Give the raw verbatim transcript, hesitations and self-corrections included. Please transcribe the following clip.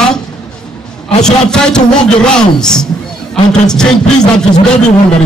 I should have tried to walk the rounds and to exchange pleasantries with everyone that is.